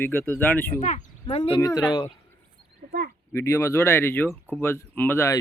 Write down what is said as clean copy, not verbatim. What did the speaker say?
વિગતો જાણશું. તો મિત્રો, વિડીયોમાં જોડાઈ રહીજો, ખૂબ જ મજા આવી.